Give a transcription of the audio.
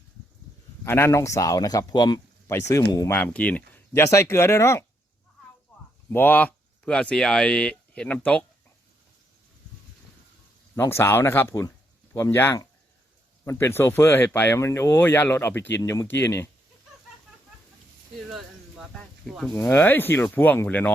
อันนั้นน้องสาวนะครับ พวมไปซื้อหมูมาเมื่อกี้นี่ อย่าใส่เกลือเด้อน้อง บ่ เพื่อสิไอเฮ็ดน้ำตก น้องสาวนะครับคุณ พวมย่าง มันเป็นโซเฟอร์ให้ไป มัน โอ้ย ย่านรถเอาไปกินอยู่เมื่อกี้นี่ ขี่รถอันบ่ไปพ่วง เฮ้ย ขี่รถพ่วงพุ่นเลยเนาะ